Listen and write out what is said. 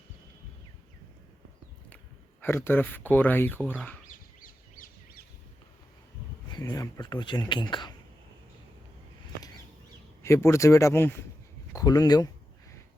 हर तरफ कोरा ही कोरा. आणि आपला टोचन किंग. हे पुढचं वेट आपण खोलून घेऊ.